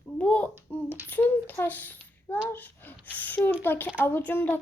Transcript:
Bu bütün taşlar şuradaki avucumda.